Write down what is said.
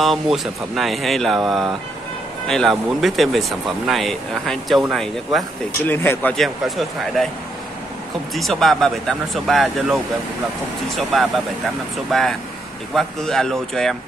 Mua sản phẩm này hay là muốn biết thêm về sản phẩm này, hai châu này nha các bác, thì cứ liên hệ qua cho em qua số điện thoại đây 0963 378 563, Zalo của em cũng là 0963 378 563, thì các bác cứ alo cho em.